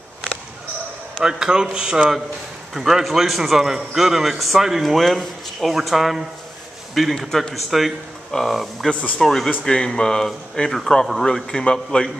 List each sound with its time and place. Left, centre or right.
1.1 s a man's voice: centre